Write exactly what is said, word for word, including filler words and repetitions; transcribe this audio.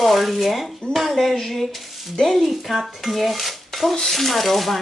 Folię należy delikatnie posmarować.